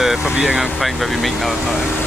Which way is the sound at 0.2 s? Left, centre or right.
Centre.